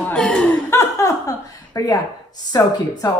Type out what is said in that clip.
But yeah, so cute. So